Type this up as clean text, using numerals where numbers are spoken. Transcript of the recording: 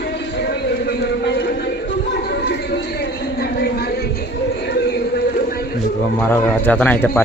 మీకు మరొక జతనైతే.